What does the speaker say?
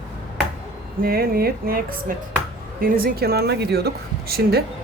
Neye niyet, neye kısmet. Denizin kenarına gidiyorduk. Şimdi.